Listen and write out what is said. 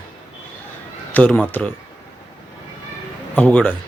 तर मात्र अवघड आहे.